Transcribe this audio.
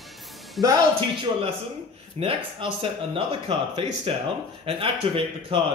That'll teach you a lesson. Next, I'll set another card face down and activate the card.